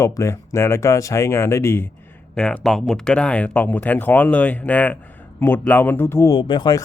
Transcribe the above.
บเลยนะแล้วก็ใช้งานได้ดีนะตอกหมุดก็ได้ตอกหมุดแทนค้อนเลยนะหมุดเรามันทู่ๆไม่ค่อย